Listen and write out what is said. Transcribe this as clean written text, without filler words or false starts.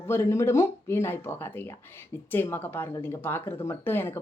ஒவ்வொரு நிமிடமும் வீணாய் போகாதையா. நிச்சயமாக பாருங்கள். நீங்கள் பார்க்குறது மட்டும் எனக்கு.